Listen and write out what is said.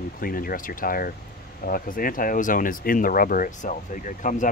You clean and dress your tire, because the antiozone is in the rubber itself. It comes out